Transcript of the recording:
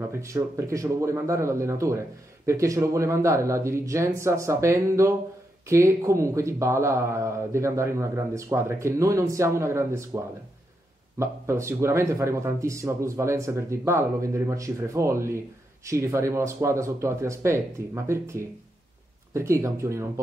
Ma perché ce lo vuole mandare l'allenatore, perché ce lo vuole mandare la dirigenza, sapendo che comunque Dybala deve andare in una grande squadra e che noi non siamo una grande squadra. Ma però sicuramente faremo tantissima plusvalenza per Dybala, lo venderemo a cifre folli, ci rifaremo la squadra sotto altri aspetti. Ma perché? Perché i campioni non